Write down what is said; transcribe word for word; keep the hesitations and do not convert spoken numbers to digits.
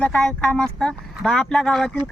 काय काम असतं बा आपल्या गावातील.